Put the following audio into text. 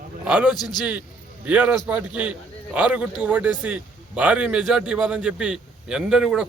ఆలోచించి బీఆర్ఎస్ పార్టీకి కారు గుర్తుకు ఓటేసి భారీ మెజార్టీ ఇవ్వాలని చెప్పి మీ అందరినీ కూడా.